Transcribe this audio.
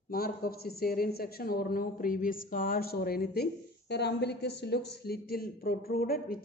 Mark of cesarean section or no previous scars or anything. Her umbilicus looks little protruded, which